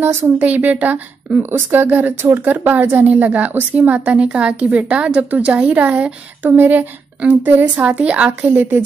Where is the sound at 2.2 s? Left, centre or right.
Right.